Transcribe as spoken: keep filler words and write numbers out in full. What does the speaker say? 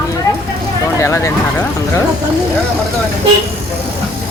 చూడండి ఎలా తింటున్నారు అందరూ.